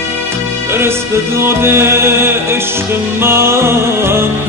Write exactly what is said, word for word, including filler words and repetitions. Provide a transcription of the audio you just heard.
برس به داد عشق من.